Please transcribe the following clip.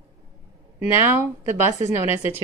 Now, the bus is known as the